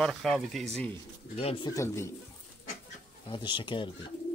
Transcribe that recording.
فرخة بتأذيه اللي هي الفتل دي، هات الشكاير دي.